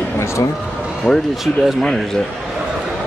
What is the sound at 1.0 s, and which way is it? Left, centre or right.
Speech, right.